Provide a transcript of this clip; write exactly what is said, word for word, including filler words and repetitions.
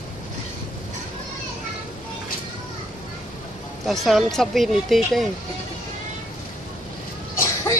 តែសាមសិបវិនាទីទេ។